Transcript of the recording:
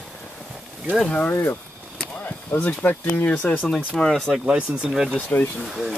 Good, how are you? All right. I was expecting you to say something smart like license and registration, please.